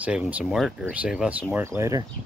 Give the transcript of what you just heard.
Save them some work, or save us some work later.